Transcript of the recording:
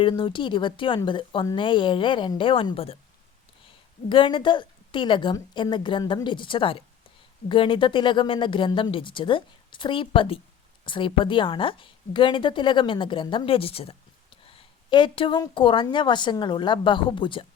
729, 1729. ഗണിത തിലകം എന്ന ഗ്രന്ഥം രചിച്ചതാര്? ഗണിത തിലകം എന്ന ഗ്രന്ഥം രചിച്ചത് ശ്രീപതി. ശ്രീപതിയാണ് ഗണിത തിലകം എന്ന ഗ്രന്ഥം രചിച്ചത്. ഏറ്റവും കുറഞ്ഞ വശങ്ങളുള്ള ബഹുഭുജം.